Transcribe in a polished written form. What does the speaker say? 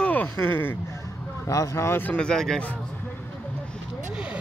How awesome is that, guys?